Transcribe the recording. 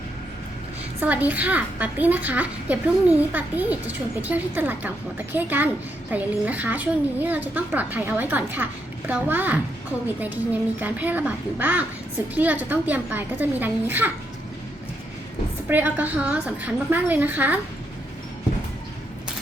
สวัสดีค่ะปาร์ตี้นะคะ เดี๋ยวพรุ่งนี้ปาร์ตี้จะชวนไปเที่ยวที่ตลาดเก่าหัวตะเข้กัน แต่อย่าลืมนะคะ ช่วงนี้เราจะต้องปลอดภัยเอาไว้ก่อนค่ะ เพราะว่าโควิด-19 ยังมีการแพร่ระบาดอยู่บ้าง สิ่งที่เราจะต้องเตรียมไปก็จะมีดังนี้ค่ะ สเปรย์แอลกอฮอล์สำคัญมากๆเลยนะคะ